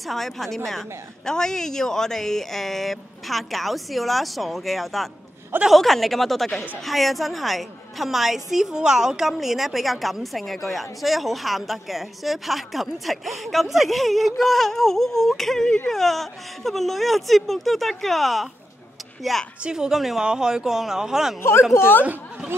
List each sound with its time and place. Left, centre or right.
0.0 s a woman's voice: centre
19.6 s speech: centre
21.4 s speech: left